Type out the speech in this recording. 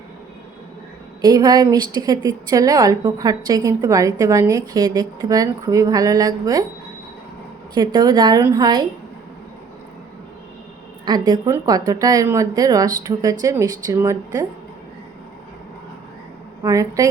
এইভাবে মিষ্টি খেতে ইচ্ছে হলে অল্প খরচায় কিন্তু বাড়িতে বানিয়ে খেয়ে দেখতে পারেন, খুবই ভালো লাগবে, খেতেও দারুণ হয়। আর দেখুন কতটা এর মধ্যে রস ঢুকেছে মিষ্টির মধ্যে, অনেকটাই।